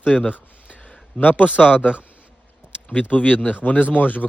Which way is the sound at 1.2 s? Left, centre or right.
Left.